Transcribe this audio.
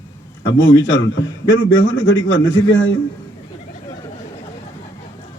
આ બહુ વિચારું. બેનું બેહો ને ઘડીક વાર, નથી બેહાયો.